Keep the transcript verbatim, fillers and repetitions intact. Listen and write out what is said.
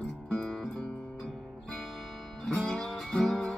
(no speech)